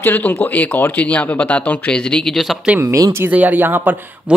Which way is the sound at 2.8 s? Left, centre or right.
Right.